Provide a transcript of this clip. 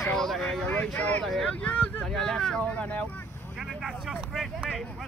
Shoulder here, your right shoulder here. On your left shoulder now. That's just great play.